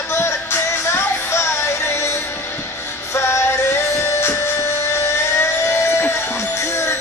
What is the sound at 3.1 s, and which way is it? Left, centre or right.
Music, left.